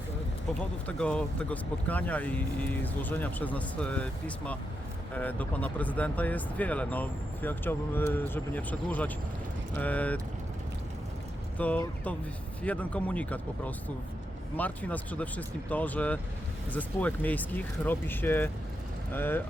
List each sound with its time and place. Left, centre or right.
0.6 s speech: centre
11.5 s speech: centre